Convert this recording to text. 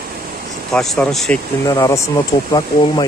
Şu taşların şeklinden arasında toprak olmayınca.